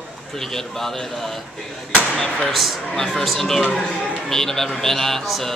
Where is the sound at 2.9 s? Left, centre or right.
Centre.